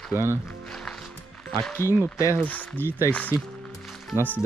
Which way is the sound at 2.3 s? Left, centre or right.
Left.